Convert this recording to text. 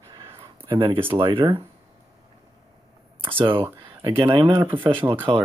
And then it gets lighter. So again, I am not a professional colorist.